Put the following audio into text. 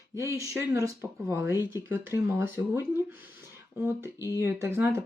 Я її щойно розпакувала, я її тільки отримала сьогодні. От, і так, знаєте,